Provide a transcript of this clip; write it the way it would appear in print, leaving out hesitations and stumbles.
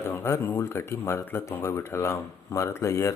நூல் கட்டி மரத்தில் தொங்க விடலாம். மரத்தில் ஏற.